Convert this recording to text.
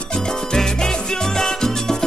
De mi ciudad.